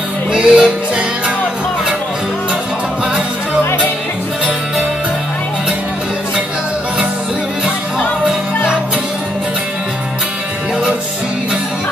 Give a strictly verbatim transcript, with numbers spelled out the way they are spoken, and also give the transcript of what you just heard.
Way down to my stroke. It's the sweetest heart. You see.